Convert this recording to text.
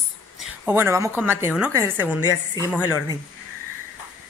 O bueno, vamos con Mateo, ¿no? Que es el segundo y así seguimos el orden.